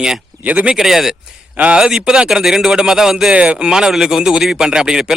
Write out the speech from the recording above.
எதுவுமே கிடையாது. அதாவது இப்பதான் கடந்த 2 வருடமாக தான் வந்து மாணவர்களுக்கு வந்து உதவி பண்றேன் அப்படிங்கிற.